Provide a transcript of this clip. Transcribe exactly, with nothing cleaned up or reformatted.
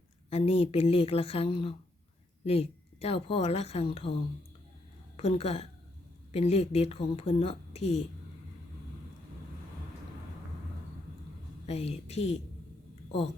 อันนี้เป็นเลขระฆังเนาะ เลขเจ้าพ่อระฆังทอง เพิ่นก็เป็นเลขเด็ดของเพิ่นเนาะที่ไอ้ที่ออก